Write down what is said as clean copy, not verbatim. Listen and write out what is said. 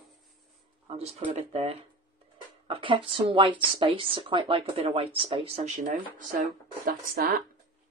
I'll just put a bit there. I've kept some white space. I quite like a bit of white space, as you know. So that's that.